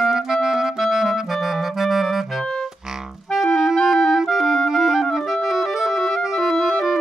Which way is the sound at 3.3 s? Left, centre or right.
Centre.